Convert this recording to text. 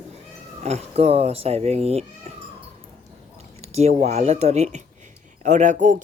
อ่ะ ก็ใส่ไปอย่างนี้ เกียร์หวานแล้วตอนนี้ เอาดาโก้